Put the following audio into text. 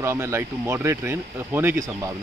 में light to moderate rain होने की संभावना।